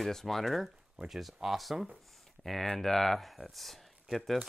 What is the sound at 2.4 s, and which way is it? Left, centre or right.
Speech, centre.